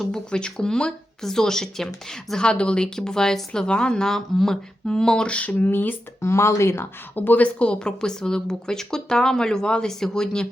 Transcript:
Буквочку М в зошиті. Згадували, які бувають слова на М. Морж, міст, малина. Обов'язково прописували буквочку та малювали сьогодні.